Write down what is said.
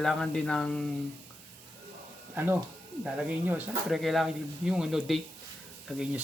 Kailangan din ng ano, lalagay nyo. Siyempre, kailangan din yung ano, date. Lagay nyo.